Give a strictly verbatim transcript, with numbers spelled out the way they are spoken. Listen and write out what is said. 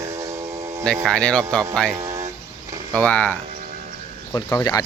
ได้ขายในรอบต่อไป เพราะว่า คนเขาจะอาจ